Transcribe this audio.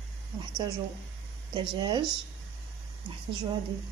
نحتاجو دجاج، نحتاجو هذه.